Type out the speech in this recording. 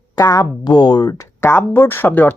Cupboard. Cupboard শব্দের অর্থ।